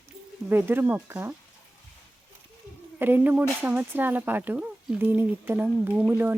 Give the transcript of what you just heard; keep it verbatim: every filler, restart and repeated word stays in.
వెదురు మొక్క రెండు మూడు సంవత్సరాల పాటు దీని విత్తనం భూమిలో.